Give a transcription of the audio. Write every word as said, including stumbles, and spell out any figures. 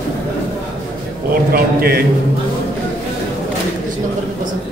Fourth round के।